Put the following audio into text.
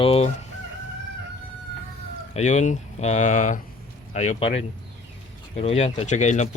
So, ayun, ayaw pa rin. Pero yan, tsatsagain lang po.